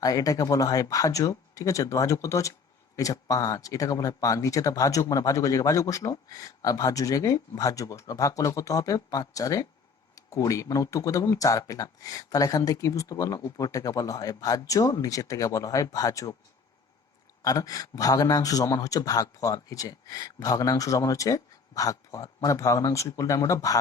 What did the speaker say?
আর এটাকে বলা হয় ভাজক, ঠিক আছে? ভাজক কত আছে? এই যে 5, এটাকে বলা হয় 5। নিচেটা ভাজক মানে ভাজকের জায়গায় ভাজক বসলো, আর ভাজ্য জায়গায় ভাজ্য বসলো। ভাগ করলে কত হবে? 5 4 20, মানে উত্তর কত পাবো? 4 পেলাম। তাহলে এখান থেকে কি বুঝতে পারলাম? উপরটাকে বলা হয় ভাজ্য, নিচেরটাকে বলা হয় ভাজক। আর ভগ্নাংশ সমান হচ্ছে ভাগফল। এই যে ভগ্নাংশ সমান হচ্ছে ভাগফল, মানে ভগ্নাংশ করলে আমরা ওটা ভাগ।